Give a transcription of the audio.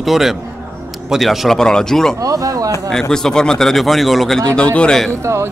Poi ti lascio la parola, giuro. Oh, beh, guarda. Questo format radiofonico Localitour d'autore.